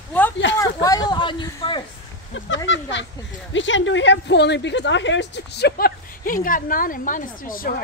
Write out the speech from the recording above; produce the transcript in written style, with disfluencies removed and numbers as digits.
We'll pour oil on you first. Then you guys can do it. We can't do hair pulling because our hair is too short. He ain't got none and mine is too short.